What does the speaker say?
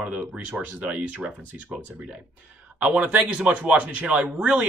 One of the resources that I use to reference these quotes every day. I want to thank you so much for watching the channel. I really